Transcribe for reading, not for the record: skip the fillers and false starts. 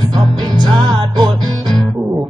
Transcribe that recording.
A picsádból. Ó,